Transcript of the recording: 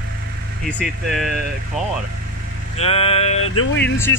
Is it kvar? The winch is.